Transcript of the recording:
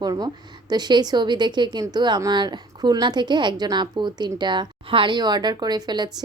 করব। তো সেই ছবি দেখে কিন্তু আমার খুলনা থেকে একজন আপু 3টা হাঁড়ি অর্ডার করে ফেলেছে।